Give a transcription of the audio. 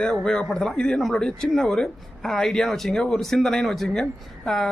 உபயோகப்படுத்தலாம். இது நம்மளுடைய சின்ன ஒரு ஐடியான்னு வச்சுங்க, ஒரு சிந்தனைன்னு வச்சுங்க.